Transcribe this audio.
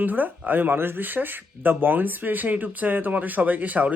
বন্ধুরা, আমি মানস বিশ্বাস, the Bong inspiration YouTube চ্যানেলে তোমাদের সবাইকে স্বাগত।